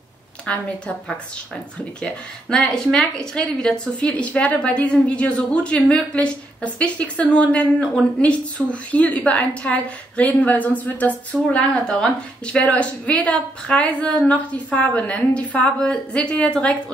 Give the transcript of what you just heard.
1 Meter Pax-Schrank von Ikea. Naja, ich merke, ich rede wieder zu viel. Ich werde bei diesem Video so gut wie möglich das Wichtigste nur nennen und nicht zu viel über ein Teil reden, weil sonst wird das zu lange dauern. Ich werde euch weder Preise noch die Farbe nennen. Die Farbe seht ihr ja direkt.